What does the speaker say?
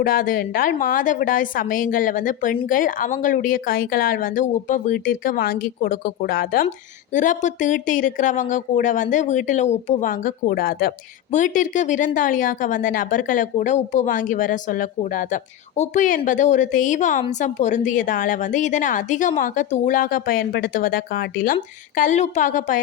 கூடாது என்றால் மாதவிடாய் சமயங்களில் வந்து பெண்கள் அவங்களுடைய கைகளால் வந்து உப்பை வீட்டிற்கு வாங்கி கொடுக்கக்கூடாது. இறப்பு தீட்டு இருக்கிறவங்க கூட வந்து வீட்டில் உப்பு வாங்கக்கூடாது. வீட்டிற்கு விருந்தாளியாக வந்த நபர்களை கூட உப்பு வாங்கி வர சொல்லக்கூடாது. உப்பு என்பது ஒரு தெய்வ அம்சம் பொருந்தியதால் வந்து இதனை அதிகமாக தூளாக பயன்படுத்துவதை காட்டிலும் கல்லுப்பாக.